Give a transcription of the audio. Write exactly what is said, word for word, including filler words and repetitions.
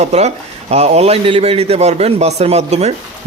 আপনারা online delivery নিতে পারবেন বাসের মাধ্যমে।